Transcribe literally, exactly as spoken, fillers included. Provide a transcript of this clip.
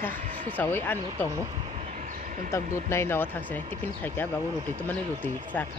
Susawi ani bo tongo. Tak dudh nai nogo thangsinai tiffin khaika babu roti tumani roti chakha.